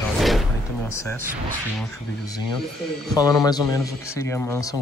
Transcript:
40 mil acessos, postei um videozinho falando mais ou menos o que seria a Mansão.